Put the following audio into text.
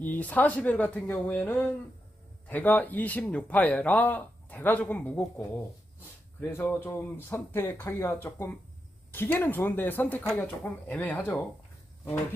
이 40L 같은 경우에는 대가 26파라 대가 조금 무겁고, 그래서 좀 선택하기가 조금, 기계는 좋은데 선택하기가 조금 애매하죠.